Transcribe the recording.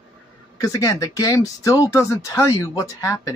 Because again, the game still doesn't tell you what's happening.